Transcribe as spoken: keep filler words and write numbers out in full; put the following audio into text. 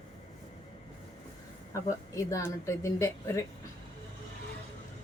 അപ്പോൾ ഇതാണ് കേട്ടോ ഇതിന്റെ ഒരു.